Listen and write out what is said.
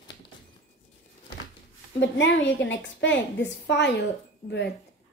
But now you can expect this fire breath.